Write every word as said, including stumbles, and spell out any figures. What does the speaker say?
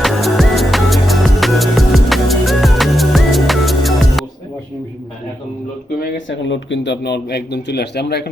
Washing machine. হ্যাঁ, এখন load কমে গেছে, এখন লোড কিন্তু আপনার একদম চলে আসছে। আমরা এখন।